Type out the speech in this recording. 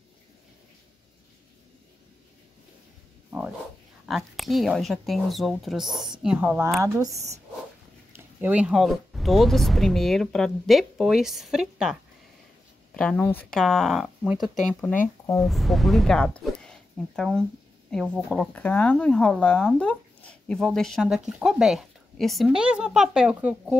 Olha, aqui, ó, já tem os outros enrolados. Eu enrolo todos primeiro pra depois fritar, pra não ficar muito tempo, né, com o fogo ligado. Então, eu vou colocando, enrolando e vou deixando aqui coberto. Esse mesmo papel que eu